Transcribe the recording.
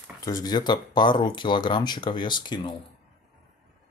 То есть где-то пару килограммчиков я скинул.